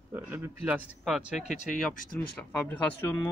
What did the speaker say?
Böyle bir plastik parçaya keçeyi yapıştırmışlar. Fabrikasyon mu?